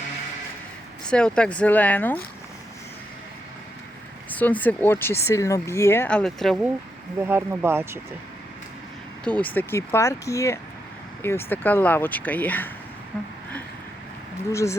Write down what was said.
Все отак зелено. Сонце в очі сильно б'є, але траву ви гарно бачите. Тут ось такий парк є і ось така лавочка є. Дуже.